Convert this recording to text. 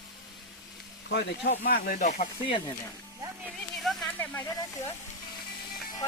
ค่อยเนี่ยชอบมากเลยดอกผักเสี้ยนเนี่ย แล้วมีวิธีรดน้ำแบบใหม่ด้วยนะเสือ